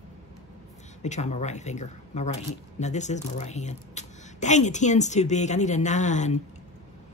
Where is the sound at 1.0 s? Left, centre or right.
Centre.